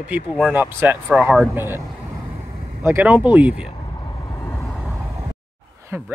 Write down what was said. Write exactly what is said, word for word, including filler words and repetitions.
People weren't upset for a hard minute. Like, I don't believe you.